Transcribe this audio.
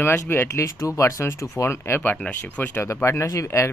Must be at least two persons to form a partnership. Full stop. The Partnership Act.